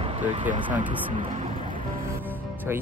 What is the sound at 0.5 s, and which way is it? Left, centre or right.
Speech, right.